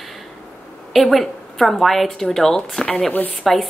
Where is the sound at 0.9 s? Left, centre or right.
Centre.